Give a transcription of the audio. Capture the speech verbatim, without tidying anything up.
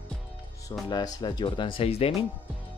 Son las, las Jordan seis Denim.